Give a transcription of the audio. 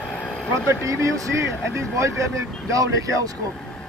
From the TV you see, and these boys, they are जाओ लेके आओ उसको.